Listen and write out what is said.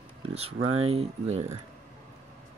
But it's right there.